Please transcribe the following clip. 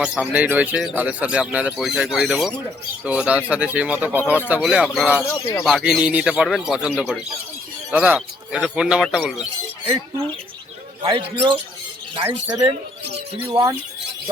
আমার সামনেই রয়েছে, তাদের সাথে আপনাদের পরিচয় করিয়ে দেবো। তো তাদের সাথে সেই মতো কথাবার্তা বলে আপনারা পাখি নিয়ে নিতে পারবেন পছন্দ করে। দাদা, একটু ফোন নাম্বারটা বলবেন। 82509731।